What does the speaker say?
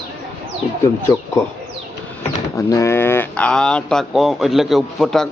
એકદમ ચોખ્ખો. અને આ ટાંકો એટલે કે ઉપર ટાંકો.